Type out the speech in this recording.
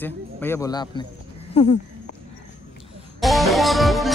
भैया बोला आपने।